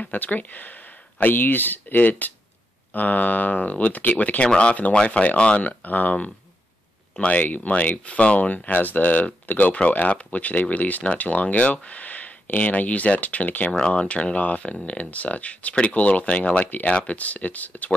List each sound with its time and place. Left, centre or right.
0.0 s speech: left
13.7 s speech: left